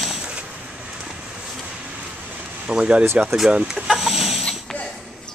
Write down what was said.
Oh my god, he's got the gun.